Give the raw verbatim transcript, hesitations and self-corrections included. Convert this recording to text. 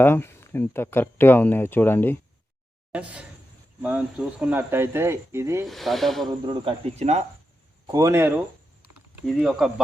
ఎంత కరెక్ట్గా ఉంది చూడండి. మనం చూసుకున్నట్టయితే ఇది ప్రతాపరుద్రుడు కట్టించిన కోనేరు. ఇది ఒక.